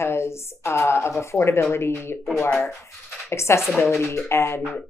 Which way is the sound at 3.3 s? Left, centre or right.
Left.